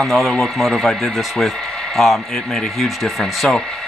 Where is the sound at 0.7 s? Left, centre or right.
Centre.